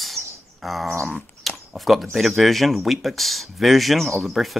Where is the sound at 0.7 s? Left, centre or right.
Centre.